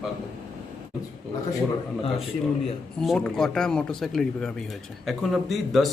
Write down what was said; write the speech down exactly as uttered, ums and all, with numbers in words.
পারবো। তো ওর নকাশি। মোট কটা মোটরসাইকেল রিকভারি হয়েছে? এখন অবধি দশ।